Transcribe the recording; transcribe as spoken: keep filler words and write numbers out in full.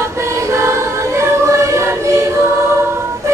Pega de agua y hormigón.